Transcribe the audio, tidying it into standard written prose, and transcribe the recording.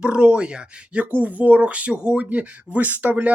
Зброя, яку ворог сьогодні виставляє.